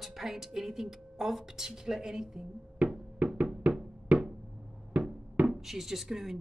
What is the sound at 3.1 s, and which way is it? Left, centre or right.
Music, right.